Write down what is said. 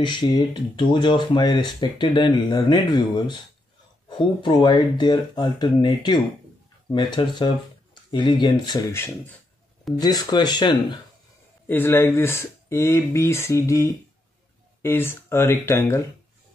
Appreciate those of my respected and learned viewers who provide their alternative methods of elegant solutions. This question is like this: ABCD is a rectangle.